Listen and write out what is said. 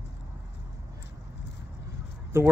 The